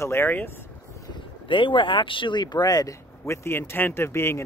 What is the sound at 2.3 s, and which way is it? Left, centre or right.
Speech, left.